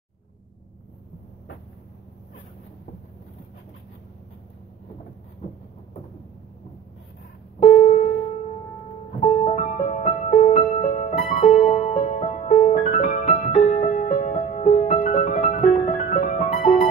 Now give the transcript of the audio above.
(no speech)